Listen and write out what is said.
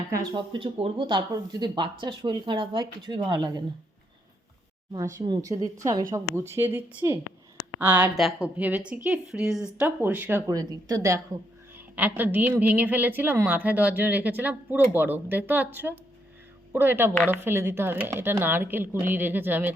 একা সব কিছু করবো, তারপর যদি বাচ্চার শরীর খারাপ হয় কিছুই ভালো লাগে না। মাসি মুছে দিচ্ছে, আমি সব গুছিয়ে দিচ্ছি। আর দেখো ভেবেছি কি ফ্রিজটা পরিষ্কার করে দিই। তো দেখো একটা ডিম ভেঙে ফেলেছিলাম, মাথায় দেওয়ার জন্য রেখেছিলাম, পুরো বরফ দেখতে পাচ্ছ, পুরো এটা বরফ ফেলে দিতে হবে। এটা নারকেল কুড়িয়ে রেখেছিলাম।